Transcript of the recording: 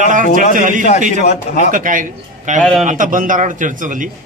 चर्चा झाली नेमकं काय काय आता बंधारावर चर्चा झाली.